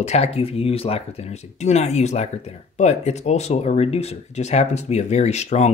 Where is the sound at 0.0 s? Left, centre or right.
Left.